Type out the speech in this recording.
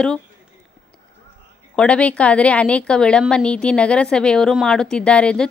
ಕೊಡಬೇಕಾದರೆ ಅನೇಕ ವಿಳಂಬ ನೀತಿ ನಗರಸಭೆಯವರು ಮಾಡುತ್ತಿದ್ದಾರೆಂದು.